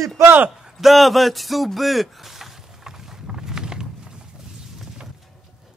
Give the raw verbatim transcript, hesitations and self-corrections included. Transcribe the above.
Pa, dawać suby.